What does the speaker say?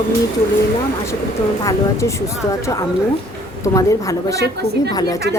নিয়ে চলে এলাম। আশা করি তোমরা ভালো আছো, সুস্থ আছো। আমিও তোমাদের ভালোবাসায় খুবই ভালো আছি।